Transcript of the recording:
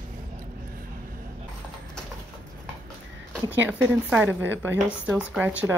He can't fit inside of it, but he'll still scratch it up.